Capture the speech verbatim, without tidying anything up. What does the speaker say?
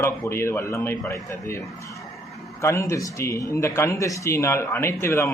கூடியது வல்லமை படைத்தது. கண் திருஷ்டி. இந்த கண் திருஷ்டியினால் அனைத்து விதமான.